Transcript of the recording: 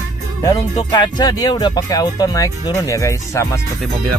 Dan untuk kaca dia udah pakai auto naik turun ya guys, sama seperti mobil yang